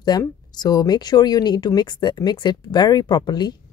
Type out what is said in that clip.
them. So make sure you need to mix it very properly.